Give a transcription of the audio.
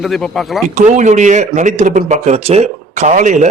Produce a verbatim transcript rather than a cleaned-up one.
இப்போ பார்க்கலாம். இக்கோவிலுடைய நடைத்திறப்புன்னு பார்க்கறச்சு காலையில.